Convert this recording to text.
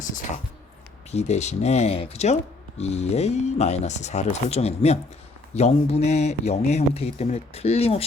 4, b 대신에, 그죠? 2a-4를 설정해 놓으면 0분의 0의 형태이기 때문에 틀림없이.